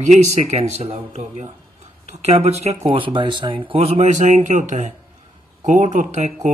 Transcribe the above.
ये इससे cancel out हो गया, तो क्या बच गया? Cos by sine. Cos by sine क्या होता है? कोट होता है।